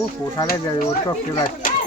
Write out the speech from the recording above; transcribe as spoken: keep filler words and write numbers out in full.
Pu tha le le yo chok ke.